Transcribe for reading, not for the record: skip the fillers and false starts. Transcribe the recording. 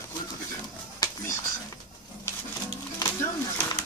声かけてよ、水木さん。どんな。